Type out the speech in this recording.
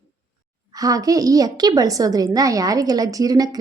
ಹಾಗೆ ಈ ಅಕ್ಕಿ ಬಳಸೋದ್ರಿಂದ ಯಾರಿಗೆಲ್ಲ ಜೀರ್ಣಕ್ರಿಯೆ.